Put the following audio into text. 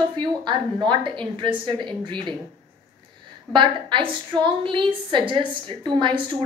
Of you are not interested in reading, but I strongly suggest to my students.